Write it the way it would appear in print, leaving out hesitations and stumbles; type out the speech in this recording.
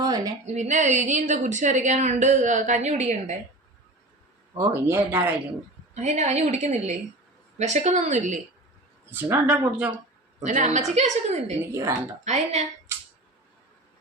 പിന്നെ. പിന്നെ ഇനി എന്താ കുരിശ് വരയ്ക്കാനുണ്ട്, കഞ്ഞി കുടിക്കണ്ടേ? ഓ, ഇനി എന്നാ കഴിക്കും? അതിനാ കഞ്ഞി കുടിക്കുന്നില്ലേ? വിശക്കുന്നൊന്നുമില്ലേ? വിശക്കുന്നുണ്ടോ? കുടിച്ചോ. അല്ല, അമ്മച്ചിക്ക് വിശക്കുന്നില്ലേ? എനിക്ക് വേണ്ട. അതിനാ?